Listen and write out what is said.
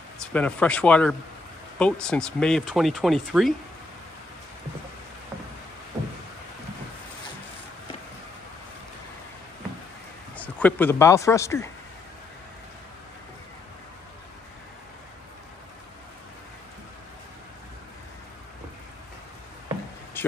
It's been a freshwater boat since May of 2023. It's equipped with a bow thruster.